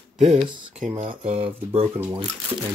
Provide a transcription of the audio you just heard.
This came out of the broken one, and